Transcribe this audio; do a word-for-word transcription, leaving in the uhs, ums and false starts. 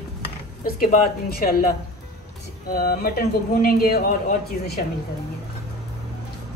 उसके बाद इंशाल्लाह मटन को भूनेंगे और और चीज़ें शामिल करेंगे।